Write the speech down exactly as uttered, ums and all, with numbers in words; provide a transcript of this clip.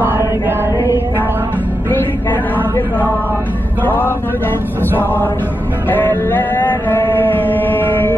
Margareta, blickarna vill bra, var nu den som svar eller ej.